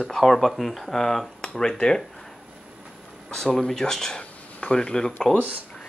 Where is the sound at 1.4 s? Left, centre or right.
Centre.